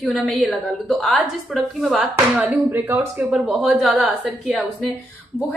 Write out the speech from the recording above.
क्यों ना मैं ये लगा लूँ। तो आज जिस प्रोडक्ट की मैं बात करने वाली हूँ, ब्रेकआउट्स के ऊपर बहुत ज्यादा असर किया उसने, वो है।